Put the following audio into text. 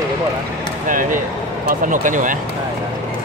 หมดแล้ว ใช่ไหมพี่พอสนุกกันอยู่ไหม ใช่ใช่